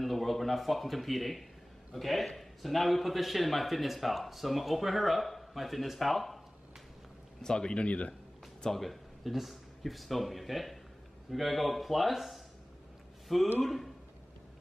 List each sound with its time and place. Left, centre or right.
0.0 s a man's voice: centre
7.4 s speech: left
8.6 s a man's voice: centre
13.6 s a man's voice: centre